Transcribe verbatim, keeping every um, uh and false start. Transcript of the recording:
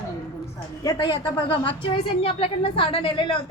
या ताई, आता बघा, मागच्या वेळेस यांनी आपल्याकडनं साड्या नेलेल्या होत्या.